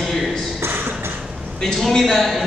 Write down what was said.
Years. They told me that in